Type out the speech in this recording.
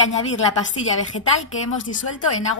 Añadir la pastilla vegetal que hemos disuelto en agua.